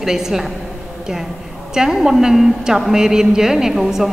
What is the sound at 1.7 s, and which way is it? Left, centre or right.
A woman's voice, centre.